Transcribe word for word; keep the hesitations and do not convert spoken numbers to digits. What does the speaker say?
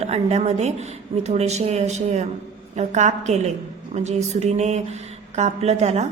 अंड्यामध्ये मी थोडेसे असे काप केले, म्हणजे सुरीने कापलं त्याला.